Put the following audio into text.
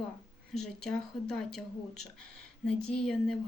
Життя хода тягуча, надія не.